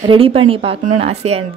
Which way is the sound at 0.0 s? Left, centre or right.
Right.